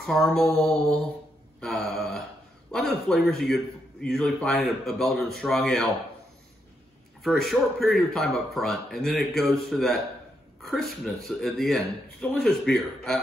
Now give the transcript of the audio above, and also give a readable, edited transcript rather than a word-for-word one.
Caramel, a lot of the flavors that you'd usually find in a Belgian strong ale for a short period of time up front, and then it goes to that crispness at the end. It's delicious beer.